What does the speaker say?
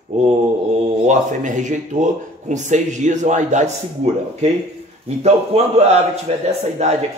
Ou a fêmea rejeitou, com 6 dias é uma idade segura, ok? Então, quando a ave tiver dessa idade aqui,